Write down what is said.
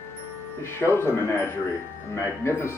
This shows a menagerie, a magnificent.